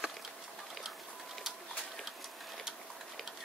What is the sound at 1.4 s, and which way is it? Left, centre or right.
Pigeon, centre.